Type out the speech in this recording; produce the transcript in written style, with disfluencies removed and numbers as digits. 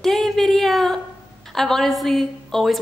Day video. I've honestly always